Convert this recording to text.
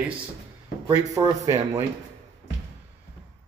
Great for a family.